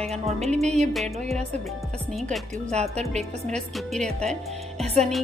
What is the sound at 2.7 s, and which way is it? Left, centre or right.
Speech, right.